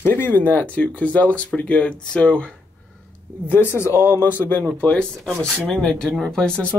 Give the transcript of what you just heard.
Maybe even that too, because that looks pretty good. So this has all mostly been replaced. I'm assuming they didn't replace this one.